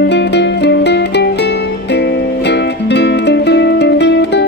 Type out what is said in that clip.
(no speech)